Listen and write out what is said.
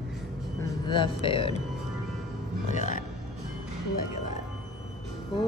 The food. Look at that. Look at that.